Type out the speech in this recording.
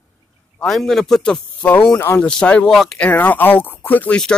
I'm going to put the phone on the sidewalk and I'll quickly start.